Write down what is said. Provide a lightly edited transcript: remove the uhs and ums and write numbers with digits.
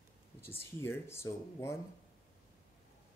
which is here. So 1,